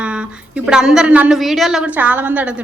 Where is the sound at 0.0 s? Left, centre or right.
Centre.